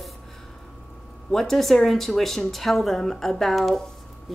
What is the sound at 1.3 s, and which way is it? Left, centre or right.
Speech, centre.